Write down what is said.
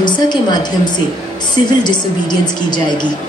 हिंसा के माध्यम से सिविल डिसोबीडियंस की जाएगी।